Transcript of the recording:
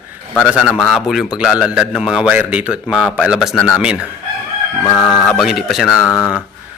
Para sana mahabol yung paglaladlad ng mga wire dito at mapalabas na namin. Habang hindi pa siya na.